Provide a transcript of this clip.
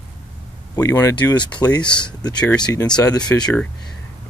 What you want to do is place the cherry seed inside the fissure.